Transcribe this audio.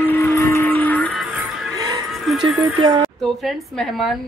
मुझे कोई प्यार। तो फ्रेंड्स मेहमान।